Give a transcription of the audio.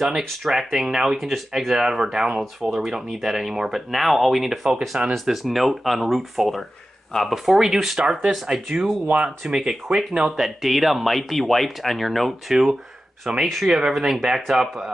Done extracting. Now we can just exit out of our downloads folder. We don't need that anymore. But now all we need to focus on is this Note UnROOT folder. Before we do start this, I do want to make a quick note that data might be wiped on your Note 2. So make sure you have everything backed up.